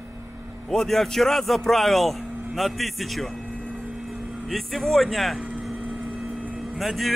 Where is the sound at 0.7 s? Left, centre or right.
Centre.